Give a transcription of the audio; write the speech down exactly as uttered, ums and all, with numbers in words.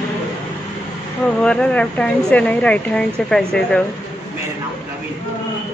वो बोल रहा लेफ्ट हैंड से नहीं, राइट हैंड से पैसे दो।